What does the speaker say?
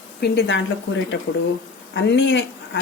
పిండి దాంట్లో కూరేటప్పుడు అన్నీ.